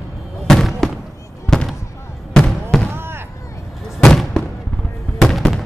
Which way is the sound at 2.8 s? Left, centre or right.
Right.